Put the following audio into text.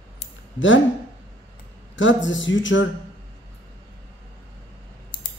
Then cut the suture.